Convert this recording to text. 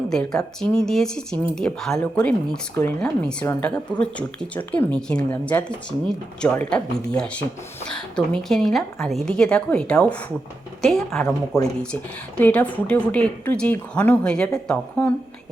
1.5 cup চিনি দিয়েছি। চিনি দিয়ে ভালো করে মিক্স করে নিলাম। মিশ্রণটাকে পুরো চটকে চটকে মেখে নিলাম যাতে চিনির জলটা বেরিয়ে আসে। তো মেখে নিলাম। আর এদিকে দেখো এটাও ফুটতে আরম্ভ করে দিয়েছে। তো এটা ফুটে ফুটে একটু যেই ঘন হয়ে যাবে তখন।